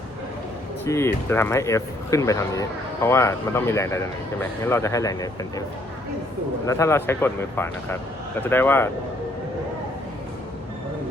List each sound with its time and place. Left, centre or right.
0.9 s speech: centre
6.7 s speech: centre